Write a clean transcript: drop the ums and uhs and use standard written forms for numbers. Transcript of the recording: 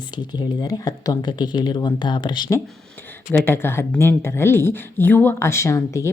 ಹೇಳಿದ್ದಾರೆ. 10 ಅಂಕಕ್ಕೆ ಕೇಳಿರುವಂತಹ ಪ್ರಶ್ನೆ. ಘಟಕ 18ರಲ್ಲಿ ಯುವ ಅಶಾಂತಿಗೆ.